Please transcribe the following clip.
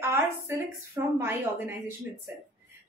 Are selects from my organization itself.